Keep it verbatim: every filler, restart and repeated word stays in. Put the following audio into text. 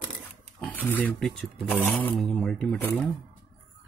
இதை எப்படி செக் பண்ணுறதுன்னா, நம்ம இங்கே மல்டிமீட்டரில்.